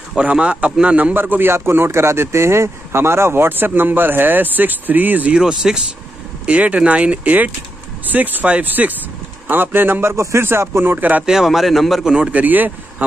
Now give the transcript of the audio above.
और हम अपना नंबर को भी आपको नोट करा देते हैं। हमारा व्हाट्सएप नंबर है 6306898656। हम अपने नंबर को फिर से आपको नोट कराते हैं। अब हमारे नंबर को नोट करिए।